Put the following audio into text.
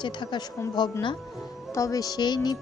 থাকা সম্ভব না। তবে সেই।